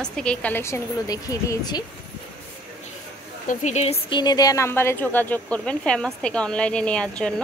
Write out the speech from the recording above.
থেকে এই কালেকশনগুলো দেখিয়ে দিয়েছি। তো ভিডিওর স্ক্রিনে দেওয়া নাম্বারে যোগাযোগ করবেন ফেমাস থেকে অনলাইনে নেওয়ার জন্য।